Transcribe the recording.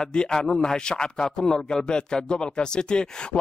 Haddii aanu nahay shacabka ku nool galbeedka gobolka City.